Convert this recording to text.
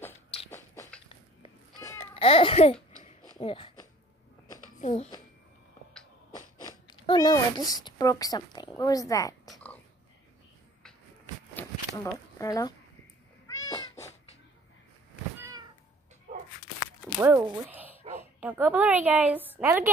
Oh no, I just broke something. What was that? I don't know. Whoa. Don't go blurry, guys. Not again.